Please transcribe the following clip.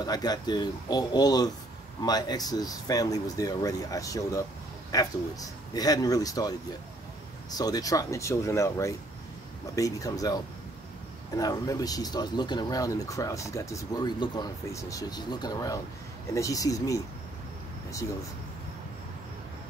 I got there, all of my ex's family was there already. I showed up afterwards. It hadn't really started yet. So they're trotting the children out, right? My baby comes out, and I remember she starts looking around in the crowd. She's got this worried look on her face and shit. She's looking around, and then she sees me, and she goes,